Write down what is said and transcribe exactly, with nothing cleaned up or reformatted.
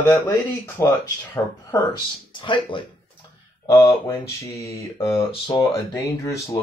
That lady clutched her purse tightly uh, when she uh, saw a dangerous looking.